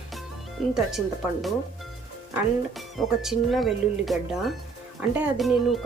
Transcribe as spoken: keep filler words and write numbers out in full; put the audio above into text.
ఇంత చింతపండు అండ్ ఒక చిన్న వెల్లుల్లి గడ్డ. అంటే అది నేను.